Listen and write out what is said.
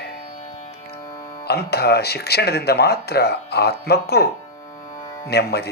ಅಂಥ ಶಿಕ್ಷಣದಿಂದ ಮಾತ್ರ ಆತ್ಮಕ್ಕೂ ನೆಮ್ಮದಿ.